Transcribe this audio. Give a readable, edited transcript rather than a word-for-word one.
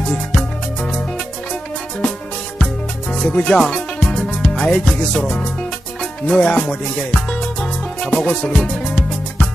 Segujan a ye jigi sɔrɔ, n'o y'a mɔdenkɛ ye, Kabako Solo.